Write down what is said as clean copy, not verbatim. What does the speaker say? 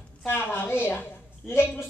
Calavera, le